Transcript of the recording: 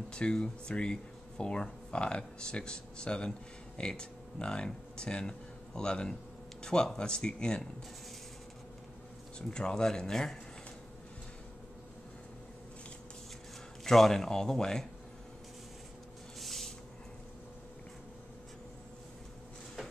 2, 3, 4, 5, 6, 7, 8, 9, 10, 11, 12. That's the end. So draw that in there. Draw it in all the way.